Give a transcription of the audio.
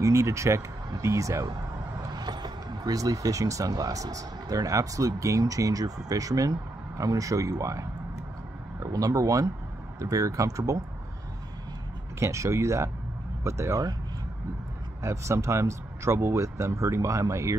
You need to check these out. Grizzly Fishing Sunglasses. They're an absolute game changer for fishermen. I'm going to show you why. All right, well, number one, they're very comfortable. I can't show you that, but they are. I have sometimes trouble with them hurting behind my ears.